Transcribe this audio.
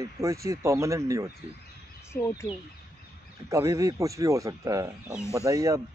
कोई चीज़ परमानेंट नहीं होती। So true. कभी भी कुछ भी हो सकता है। अब बताइए आप।